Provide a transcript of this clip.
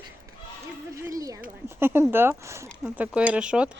Из железа. Да, на такой решетке.